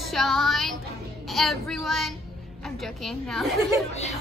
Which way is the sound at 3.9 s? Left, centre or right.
Left.